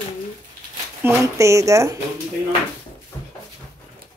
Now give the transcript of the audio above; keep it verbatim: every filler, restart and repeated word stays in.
Manteiga. Eu não tenho não.